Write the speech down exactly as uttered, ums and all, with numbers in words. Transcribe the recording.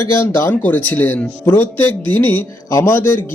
জ্ঞান দান করেছিলেন। প্রত্যেক দিনই আমাদের।